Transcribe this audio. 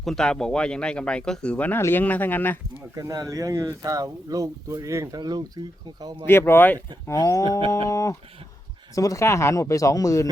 คุณตาบอกว่ายังได้กำไรก็ถือว่าน่าเลี้ยงนะถ้างั้นนะ มันก็น่าเลี้ยงอยู่ถ้าลูกตัวเองถ้าลูกซื้อของเขามา เรียบร้อย อ๋อ สมมติค่าอาหารหมดไป20,000